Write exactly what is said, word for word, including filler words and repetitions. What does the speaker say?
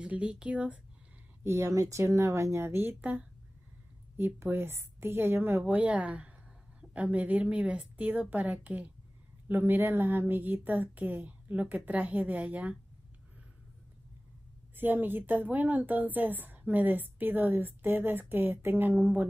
Líquidos y ya me eché una bañadita y pues dije yo me voy a, a medir mi vestido para que lo miren las amiguitas que lo que traje de allá. Sí, amiguitas, bueno, entonces me despido de ustedes, que tengan un bonito